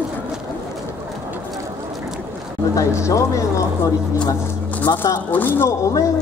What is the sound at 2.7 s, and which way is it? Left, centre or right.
Speech, left.